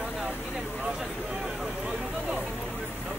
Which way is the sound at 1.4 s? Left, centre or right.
Centre.